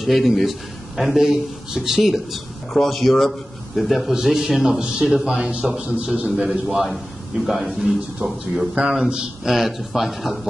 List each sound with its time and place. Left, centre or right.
0.0 s speech: centre
4.7 s a man's voice: centre
6.3 s speech: centre
8.7 s a man's voice: centre